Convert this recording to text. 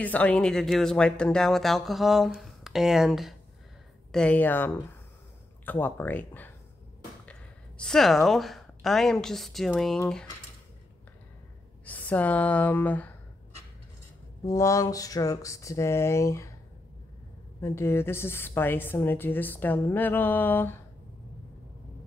All you need to do is wipe them down with alcohol and they cooperate. So I am just doing some long strokes today. I'm gonna do, this is spice. I'm gonna do this down the middle.